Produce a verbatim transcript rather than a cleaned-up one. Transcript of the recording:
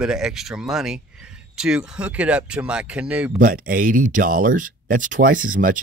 Bit of extra money to hook it up to my canoe. But eighty dollars? That's twice as much.